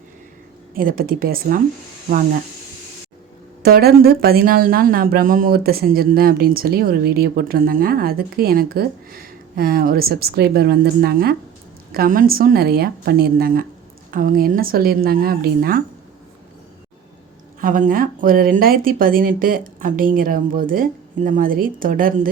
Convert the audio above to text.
இதை பற்றி பேசலாம் வாங்க. தொடர்ந்து 14 நாள் நான் பிரம்ம முகூர்த்தம் செஞ்சுருந்தேன் அப்படின்னு சொல்லி ஒரு வீடியோ போட்டிருந்தாங்க. அதுக்கு எனக்கு ஒரு சப்ஸ்கிரைபர் வந்திருந்தாங்க. கமெண்ட்ஸும் நிறையா பண்ணியிருந்தாங்க. அவங்க என்ன சொல்லியிருந்தாங்க அப்படின்னா, அவங்க ஒரு 2018 அப்படிங்கிறம்போது இந்த மாதிரி தொடர்ந்து.